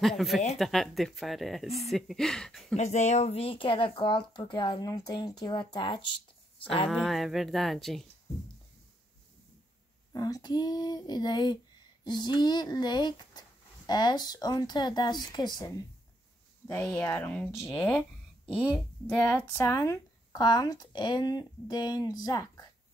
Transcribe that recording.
É verdade, parece. Mas daí eu vi que era gold porque ela não tem aquilo attached, sabe? Ah, é verdade. Aqui, e daí: Sie legt es unter das Kissen. Daí era um G e der Zahn kommt in den Sack.